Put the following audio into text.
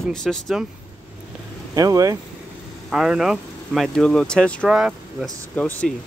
System. Anyway, I don't know. Might do a little test drive. Let's go see.